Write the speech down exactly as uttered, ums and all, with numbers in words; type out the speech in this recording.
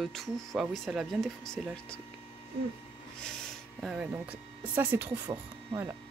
Tout. Ah oui, ça l'a bien défoncé là, le truc. Mm. Ah ouais, donc ça c'est trop fort. Voilà.